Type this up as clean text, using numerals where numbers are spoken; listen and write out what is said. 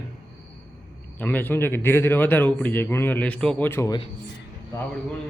અમે શું છે કે ધીરે ધીરે વધારે ઉપડી જાય ગુણીઓ, એટલે સ્ટોક ઓછો હોય. તો આપણે ગુણી.